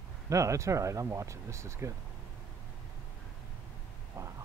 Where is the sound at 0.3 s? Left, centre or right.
Right.